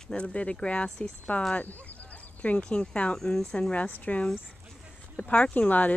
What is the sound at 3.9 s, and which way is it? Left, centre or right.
Speech, left.